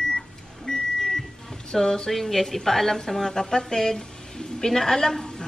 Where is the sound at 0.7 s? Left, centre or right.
Centre.